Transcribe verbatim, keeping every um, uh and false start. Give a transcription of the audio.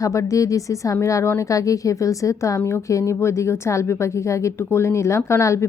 খাবার দিয়ে দিয়েছি, সামির আরো অনেক আগে খেয়ে ফেলছে, তো আমিও খেয়ে নিবো। এদিকে হচ্ছে আলবি পাখিকে আগে একটু কোলে নিলাম, কারণ আলবি।